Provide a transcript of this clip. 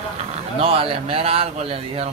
No, al Esmera algo le dijeron.